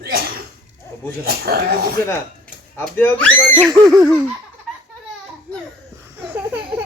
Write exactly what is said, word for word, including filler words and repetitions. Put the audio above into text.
ও বুঝে না, ও কিন্তু বুঝে না। আপনিও কিন্তু পারেন।